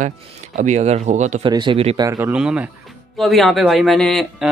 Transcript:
है। अभी अगर होगा तो फिर इसे भी रिपेयर कर लूँगा मैं। तो अभी यहाँ पे भाई मैंने